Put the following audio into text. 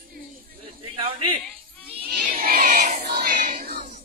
Take down.